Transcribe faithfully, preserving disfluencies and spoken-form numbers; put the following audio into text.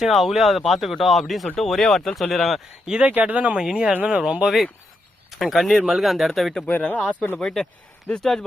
அவங்களே அதை பார்த்துக்கிட்டோம் அப்படின்னு சொல்லிட்டு ஒரே வார்த்தையில் சொல்லிடுறாங்க. இதை கேட்டதான் நம்ம இனியா இருந்தாலும் ரொம்பவே கண்ணீர் மல்க அந்த இடத்த விட்டு போயிடுறாங்க. ஹாஸ்பிட்டல் போயிட்டு டிஸ்சார்ஜ்.